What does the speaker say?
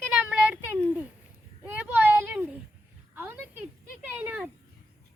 നമ്മളെ അടുത്തുണ്ട്, ഈ പോയാലുണ്ട്. അതൊന്ന് കിട്ടിക്കഴിഞ്ഞാൽ മതി.